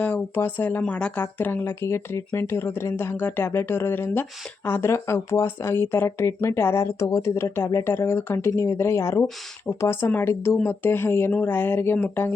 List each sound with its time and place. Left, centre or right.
0.0 s speech: left
1.2 s speech: left
7.0 s speech: left